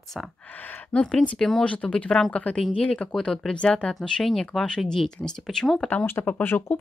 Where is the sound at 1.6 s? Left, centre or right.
Left.